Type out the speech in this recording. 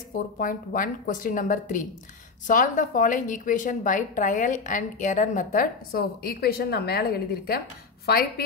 4.1 question number 3. Solve the following equation by trial and error method. So equation நான் மேலே எழுதியிருக்கேன். 5p.